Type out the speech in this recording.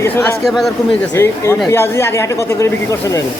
আজকে বাজার কমে গেছে। এই পেঁয়াজি আগে হাটে কত করে বিক্রি করছিলেন?